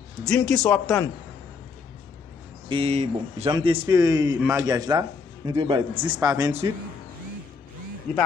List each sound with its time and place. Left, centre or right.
0.2 s a man's voice: centre
2.7 s speech: right